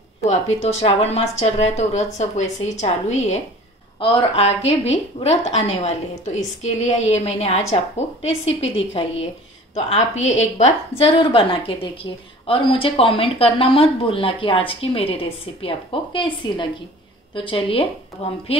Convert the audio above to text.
तो अभी तो श्रावण मास चल रहा है तो व्रत सब वैसे ही चालू ही है और आगे भी व्रत आने वाले हैं, तो इसके लिए ये मैंने आज आपको रेसिपी दिखाई है। तो आप ये एक बार ज़रूर बना के देखिए और मुझे कमेंट करना मत भूलना कि आज की मेरी रेसिपी आपको कैसी लगी। तो चलिए अब हम फिर।